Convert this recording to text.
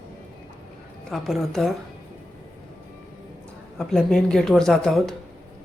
आपण आता आपल्या मेन गेटवर जात आहोत.